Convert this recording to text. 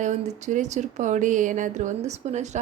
ಒಂದು ಚೂರೇ ಚೂರು ಪೌಡಿ ಏನಾದರೂ ಒಂದು ಸ್ಪೂನಷ್ಟು.